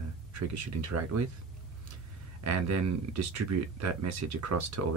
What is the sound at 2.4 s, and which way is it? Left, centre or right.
Speech, right.